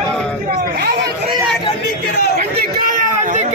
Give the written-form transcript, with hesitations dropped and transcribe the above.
காவல்துறையை கண்டிக்கிறோம். வஞ்சிக்காத.